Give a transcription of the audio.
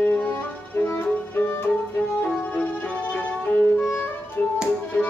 (no speech)